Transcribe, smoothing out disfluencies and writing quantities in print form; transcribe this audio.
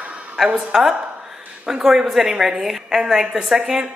I was up when Corey was getting ready, and like the second